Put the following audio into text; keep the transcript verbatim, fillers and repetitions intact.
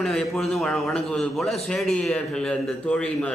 எப்பொழுதும் வண- வணங்குவது போல சேடியர்கள் அந்த தோழி.